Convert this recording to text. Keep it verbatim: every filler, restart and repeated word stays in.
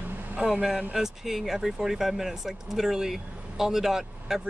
Oh man, I was peeing every forty-five minutes, like literally on the dot every